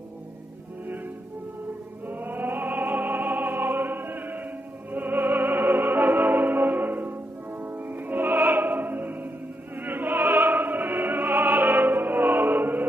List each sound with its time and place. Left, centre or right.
2.0 s opera: right
4.9 s music: right
9.8 s opera: right